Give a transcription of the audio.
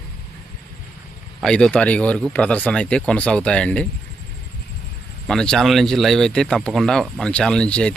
5వ తారీఖు వరకు ప్రదర్శన అయితే కొనసాగుతాయండి. మన ఛానల్ నుంచి లైవ్ అయితే తప్పకుండా మన ఛానల్ నుంచి అయితే.